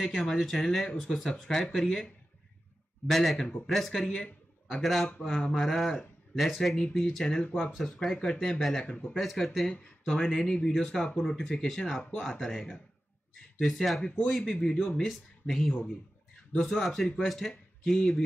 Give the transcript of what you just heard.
कि हमारा जो चैनल है उसको सब्सक्राइब करिए, बेल आइकन को प्रेस करिए। अगर आप हमारा let's crack NEET PG channel को आप सब्सक्राइब करते हैं, बेल आइकन को प्रेस करते हैं, तो हमारे नई नई वीडियोस का आपको नोटिफिकेशन आपको आता रहेगा, तो इससे आपकी कोई भी वीडियो मिस नहीं होगी। दोस्तों आपसे रिक्वेस्ट है कि।